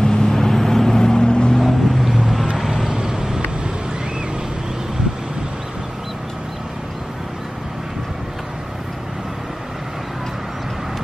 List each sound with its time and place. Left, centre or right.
0.0 s vehicle: centre
1.6 s vehicle: centre